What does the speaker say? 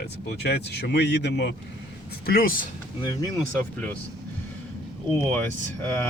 Получається, що ми їдемо в плюс, не в мінус, а в плюс. Ось.